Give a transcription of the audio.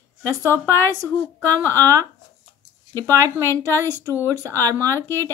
The shoppers who come a departmental stores or market.